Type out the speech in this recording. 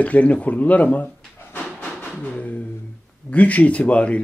Devletlerini kurdular ama güç itibariyle.